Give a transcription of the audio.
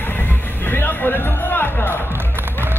Give it up for the Tumbuaka.